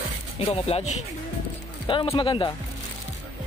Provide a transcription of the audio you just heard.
Yung camouflage? Pero mas maganda?